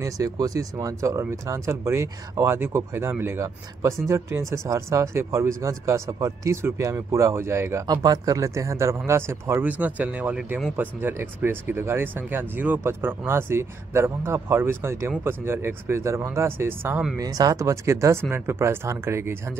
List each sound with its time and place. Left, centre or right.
0.0 s speech: right
7.8 s speech: right
9.7 s speech: right
17.2 s speech: right